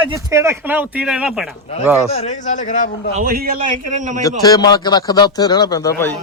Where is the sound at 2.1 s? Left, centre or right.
Left.